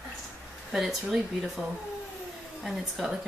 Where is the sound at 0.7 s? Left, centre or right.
Centre.